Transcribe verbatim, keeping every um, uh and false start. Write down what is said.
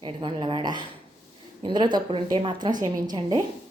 ఏడుకొండలవాడ. ఇందులో తప్పులుంటే మాత్రం క్షమించండి.